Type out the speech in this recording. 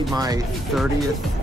My 30th.